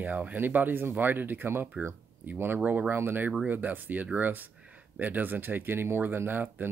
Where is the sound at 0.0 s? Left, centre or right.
Right.